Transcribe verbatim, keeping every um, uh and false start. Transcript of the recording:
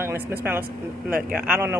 Miss Mallow, look, I don't know.